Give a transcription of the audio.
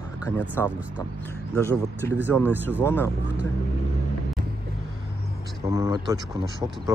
Конец августа. Даже вот телевизионные сезоны, ух ты. По-моему, я точку нашел. Тут